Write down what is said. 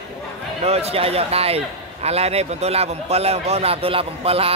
ដូចឆ្កែយកដៃឥឡូវនេះបន្ទូឡើង7ហើយបងប្អូនបាទបន្ទូឡើង7ហើយ។